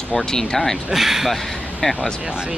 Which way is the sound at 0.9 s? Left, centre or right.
Centre.